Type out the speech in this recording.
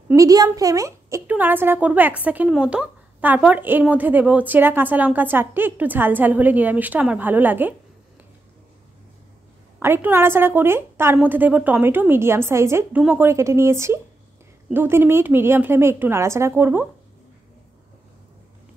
Medium ফ্লেমে একটু নাড়াচাড়া করবো 1 সেকেন্ড মতো। তারপর এর মধ্যে দেবো চেরা কাঁচা লঙ্কা 4টে, একটু ঝাল ঝাল হলে নিরামিষটা আমার ভালো লাগে। আর একটু নাড়াচাড়া করে তার মধ্যে দেবো টমেটো মিডিয়াম সাইজের ডুমো করে কেটে নিয়েছি। 2-3 মিনিট মিডিয়াম ফ্লেমে একটু নাড়াচাড়া করব।